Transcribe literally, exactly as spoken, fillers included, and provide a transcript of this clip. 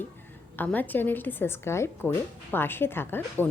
আমার চ্যানেলটি সাবস্ক্রাইব করে পাশে থাকার।